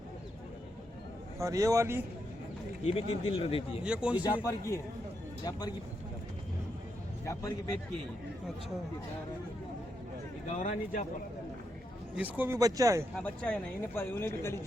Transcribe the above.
और ये वाली? ये भी 3-3 लीटर देती है। ये कौन सी है? जाफर की है, जाफर की पेट की है ये। अच्छा। ये गौरानी जाफर। इसको भी बच्चा है? हाँ, बच्चा है ना, उन्हें भी कल।